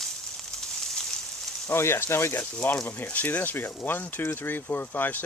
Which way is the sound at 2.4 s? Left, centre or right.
Left.